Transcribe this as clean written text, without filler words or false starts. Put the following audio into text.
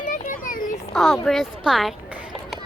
Oh, burası park.